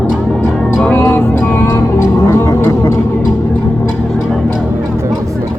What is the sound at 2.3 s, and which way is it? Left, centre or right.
Vehicle, left.